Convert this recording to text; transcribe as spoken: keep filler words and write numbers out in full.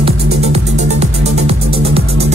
(no speech)